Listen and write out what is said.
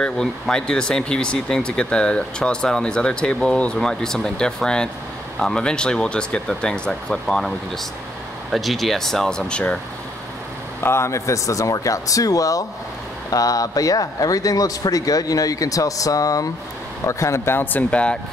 We might do the same PVC thing to get the trellis out on these other tables. We might do something different. Eventually we'll just get the things that clip on and we can just, GGS sells, I'm sure. If this doesn't work out too well. But yeah, everything looks pretty good. You know, you can tell some are kind of bouncing back.